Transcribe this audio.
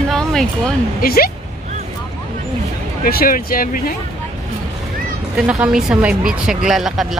Oh my God. Is it? You're sure it's every night? Ito na kami sa may beach, naglalakad.